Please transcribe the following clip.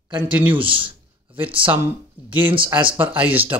Continues with some gains as per ISW.